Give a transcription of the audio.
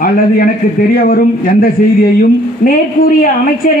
அல்லது எனக்கு தெரிய வரும் எந்த செய்தியையும் மேற்கூறிய அமைச்சர்.